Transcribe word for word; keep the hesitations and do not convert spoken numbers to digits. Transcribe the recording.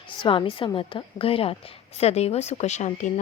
स्वामी समर्थ. घरात सदैव सुखशांती.